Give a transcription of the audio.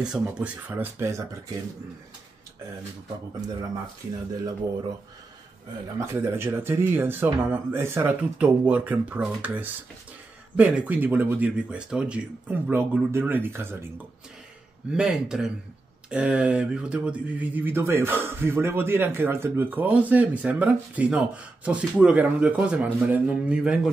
Insomma, poi si fa la spesa perché mio papà può prendere la macchina del lavoro, la macchina della gelateria, insomma, e sarà tutto un work in progress. Bene, quindi volevo dirvi questo. Oggi un vlog del lunedì casalingo. Mentre vi volevo dire anche altre due cose, mi sembra. Sì, no, sono sicuro che erano due cose, ma non mi vengono.